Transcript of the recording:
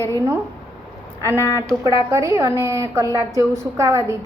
કેરીનું આના ટુકડા કરી અને કલાક જેવું સુકાવા દીધું.